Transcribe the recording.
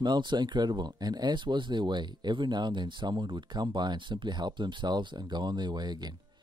Smelled so incredible, and as was their way, every now and then someone would come by and simply help themselves and go on their way again.